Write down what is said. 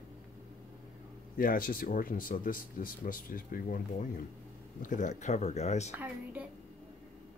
Yeah, it's just the origin, so this must just be one volume. Look at that cover, guys. Can I read it?